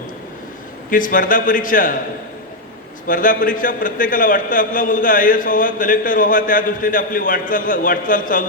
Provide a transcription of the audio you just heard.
की स्पर्धा परीक्षा प्रत्येकाला वाटतं आपला मुलगा IAS व्हावा, कलेक्टर व्हावा, त्या दृष्टीने आपली वाटचाल चालू.